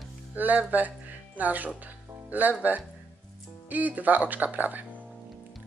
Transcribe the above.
Lewe, narzut, lewe i dwa oczka prawe.